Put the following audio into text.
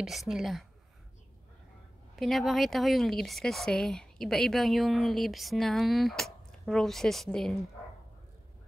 Leaves nila. Pinapakita ko yung leaves kasi iba-iba yung leaves ng roses din.